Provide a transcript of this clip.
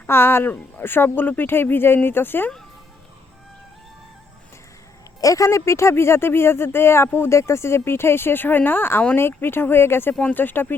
আর সবগুলো পিঠাই ভিজাই নিতেছে। এখানে পিঠা ভিজাতে ভিজাতে আপু দেখতেছে যে পিঠাই শেষ হয় না, অনেক পিঠা হয়ে গেছে, 50টা।